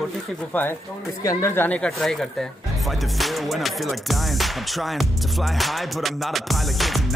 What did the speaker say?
छोटी सी गुफा है, इसके अंदर जाने का ट्राई करते हैं। Fight the fear when I feel like dying. I'm trying to fly high, but I'm not a pilot. Can't deny.